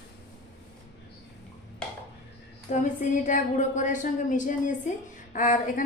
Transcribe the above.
তো আমি চিনিটা গুঁড়ো করে এর সঙ্গে মিশিয়ে নিয়েছি। আর এখানে।